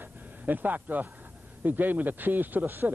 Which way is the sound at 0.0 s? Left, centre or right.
Right.